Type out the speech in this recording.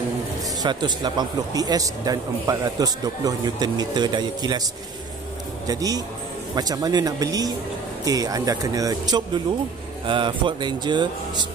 180 PS dan 420 Nm daya kilas. Jadi macam mana nak beli? Okey, anda kena cop dulu Ford Ranger.